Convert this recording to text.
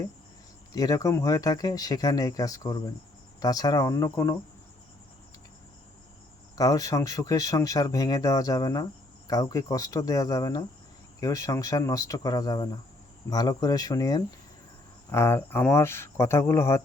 এরকম হয়ে থাকে সেখানে এই কাজ করবেন। তাছাড়া অন্য কোনো কারোর সুখের সংসার ভেঙে দেওয়া যাবে না, কাউকে কষ্ট দেওয়া যাবে না, কেউ সংসার নষ্ট করা যাবে না। ভালো করে শুনিয়েন। আর আমার কথাগুলো হয়তো।